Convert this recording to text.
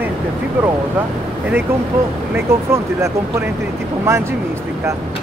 Fibrosa e nei confronti della componente di tipo mangimistica.